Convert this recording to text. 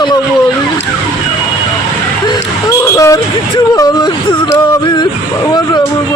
চালাবো আমি? আমার আর কিছু ভালো লাগতেছে না। আমি আমার আমার।